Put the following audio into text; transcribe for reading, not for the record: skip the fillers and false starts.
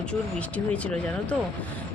প্রচুর বৃষ্টি হয়েছিল জানো তো।